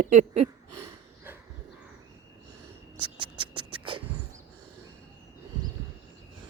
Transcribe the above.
Çık çık çık çık çık.